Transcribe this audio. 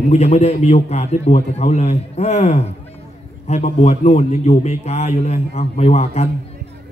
ผมก็ยังไม่ได้มีโอกาสได้บวชกับเขาเลย ให้มาบวชนู่นยังอยู่อเมริกาอยู่เลยเอาไม่ว่ากัน